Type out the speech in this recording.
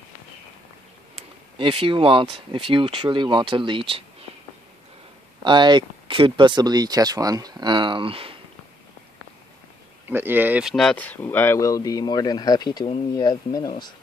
If you truly want a leech, I could possibly catch one. But yeah, if not, I will be more than happy to only have minnows.